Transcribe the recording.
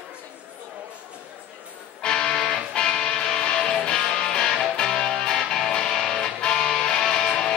(no speech)